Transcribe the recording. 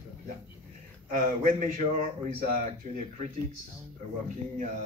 Yeah. Wayne Major, who is actually a critic working.